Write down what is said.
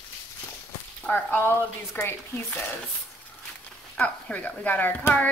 Are all of these great pieces. Oh, here we go. We got our card.